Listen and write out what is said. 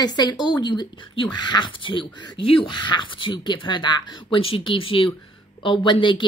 They're saying, oh, you have to give her that when she gives you, or when they give.